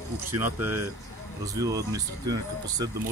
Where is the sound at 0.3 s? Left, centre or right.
Centre.